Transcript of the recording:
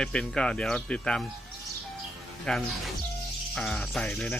ไม่เป็นก็เดี๋ยวติดตาม การ ใส่เลยนะ